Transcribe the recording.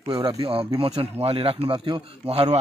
एउटा विमोचन उहाँले राख्नु भएको थियो। उहाँहरू।